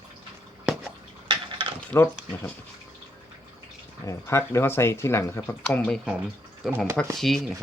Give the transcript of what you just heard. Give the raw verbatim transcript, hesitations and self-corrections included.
รสนะครับ ผักเดี๋ยวเราใส่ที่หลังนะครับผักป้อมใบหอมต้นหอมผักชีนะครับ